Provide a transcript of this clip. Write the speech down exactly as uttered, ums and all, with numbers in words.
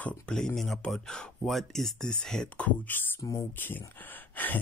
Complaining about what is this head coach smoking.